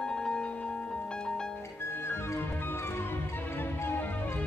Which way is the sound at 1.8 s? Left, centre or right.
Left.